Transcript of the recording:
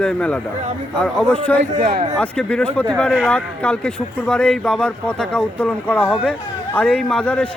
এই মেলাটা। আর অবশ্যই আজকে বৃহস্পতিবারের রাত, কালকে শুক্রবারে এই বাবার পতাকা উত্তোলন করা হবে। আর এই মাজারের।